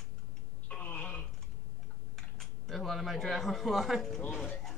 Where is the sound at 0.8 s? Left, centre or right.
Left.